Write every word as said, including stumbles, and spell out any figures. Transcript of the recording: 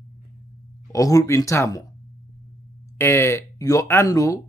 O hulɓintamo e yo andu.